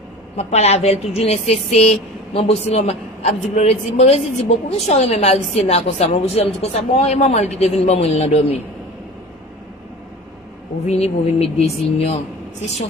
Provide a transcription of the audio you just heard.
M ap pale avè l tout jounen sese. Manbo Silòm ap di Blondedy, Blondedy di bon poukisa w renmen Marisena konsa? Manbo Silòm di konsa bon e manman l ki te vin ban mwen l nan dòmi. Ou vini pou vin met dezinyon. Se son.